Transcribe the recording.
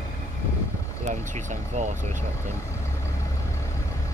11274, so we swapped them.